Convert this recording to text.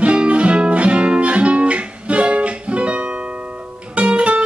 (no speech)